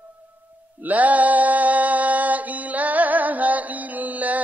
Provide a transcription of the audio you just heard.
لا إله إلا.